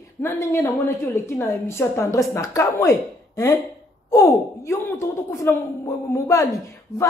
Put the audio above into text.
Na ndenge namonaki oleki na émission ya Tendresse na kamwe, hein? Oh, yo moto otokufela mobali.